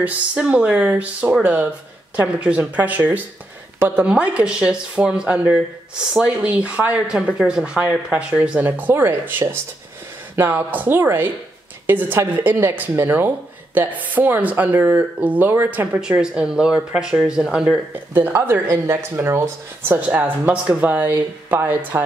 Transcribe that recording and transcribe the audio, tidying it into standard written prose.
Similar sort of temperatures and pressures, but the micaschist forms under slightly higher temperatures and higher pressures than a chlorite schist. Now, chlorite is a type of index mineral that forms under lower temperatures and lower pressures than other index minerals such as muscovite, biotite,